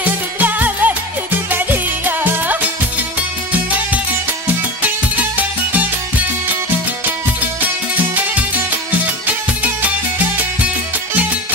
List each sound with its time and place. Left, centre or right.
0.0 s music: right